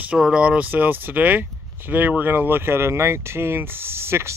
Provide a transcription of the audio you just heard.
Restored Auto Sales today. Today we're going to look at a 1960.